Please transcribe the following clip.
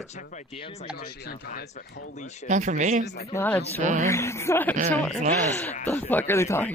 Check my DMs like 15 times, but holy shit. Not for me. Not a chore. It's not a chore. What the fuck are they talking?